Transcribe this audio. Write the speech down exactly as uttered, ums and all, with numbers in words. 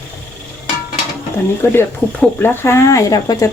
ตอนนี้ก็เดือดผุบๆแล้วค่ะเราก็จะ